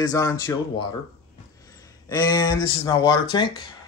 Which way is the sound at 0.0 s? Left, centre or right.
Centre.